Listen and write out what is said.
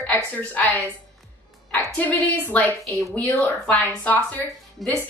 Exercise activities like a wheel or flying saucer. This